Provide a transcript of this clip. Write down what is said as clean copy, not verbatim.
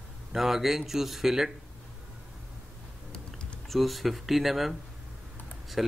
Now again choose fillet, choose 15 mm, select.